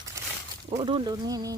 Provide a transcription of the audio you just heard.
โอ้ดูดูนี่นี่